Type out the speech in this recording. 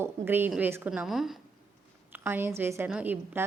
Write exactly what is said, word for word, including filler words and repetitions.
Green వేసుకున్నాము. Onions వేసాను. ఈ బ్లాక్.